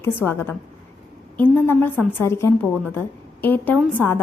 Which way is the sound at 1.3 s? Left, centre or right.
Centre.